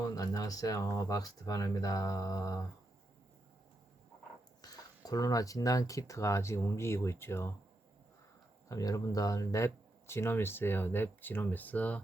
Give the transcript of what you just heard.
안녕하세요. 박스테판입니다. 코로나 진단 키트가 지금 움직이고 있죠. 그럼 여러분들 랩 지노믹스예요. 랩 지노믹스.